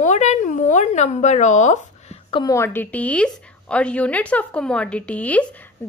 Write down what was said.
More and more number of commodities or units of commodities,